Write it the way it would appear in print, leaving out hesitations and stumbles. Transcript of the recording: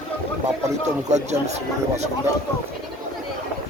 বাপ্পাদিত্য মুখার্জি, আমি সিঙ্গুরের বাসিন্দা।